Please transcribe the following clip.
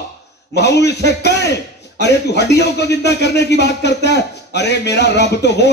महबूब से कहें, अरे तू हड्डियों को जिंदा करने की बात करता है, अरे मेरा रब तो वो।